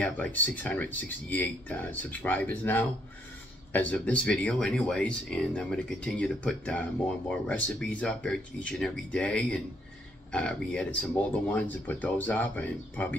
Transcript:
Have like 668 subscribers now, as of this video anyways, and I'm going to continue to put more and more recipes up each and every day, and re-edit some older ones and put those up, and probably